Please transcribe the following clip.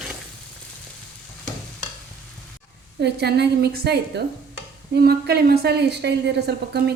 ಇವಾಗ ಚೆನ್ನಾಗಿ ಮಿಕ್ಸ್ ಆಯಿತು. ನಿಮ್ಮ ಮಕ್ಕಳಿಗೆ ಮಸಾಲೆ ಇಷ್ಟ ಇಲ್ಲದಿರೋ ಸ್ವಲ್ಪ ಕಮ್ಮಿ.